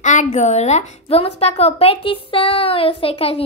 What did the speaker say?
Agora vamos para a competição. Eu sei que a gente